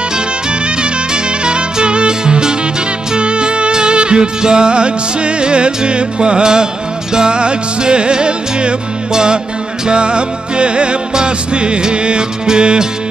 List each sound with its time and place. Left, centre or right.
1.1 s music: right